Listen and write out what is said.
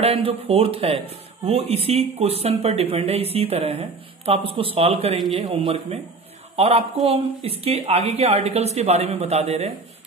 And जो fourth है वो इसी क्वेश्चन पर डिपेंड है, इसी तरह है, तो आप उसको सॉल्व करेंगे होमवर्क में। और आपको हम इसके आगे के आर्टिकल्स के बारे में बता दे रहे हैं।